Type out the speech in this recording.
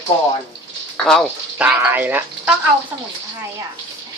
ก่อน เอาตายแล้ว ต้องเอาสมุนไพรอ่ะ